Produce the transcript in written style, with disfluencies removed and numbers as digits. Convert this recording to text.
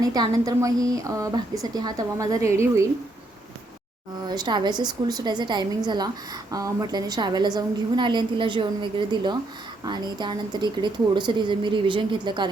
आणि त्यानंतर मग ही भाकरीसाठी हा तवा माझा रेडी होईल. श्राव्याचं स्कूल सुटायचा टायमिंग झाला म्हटल्याने श्राव्याला जाऊन घेऊन आले आणि तिला जेवण वगैरे दिलं. आणि त्यानंतर इकडे थोडंसं तिचं मी रिव्हिजन घेतलं, कारण.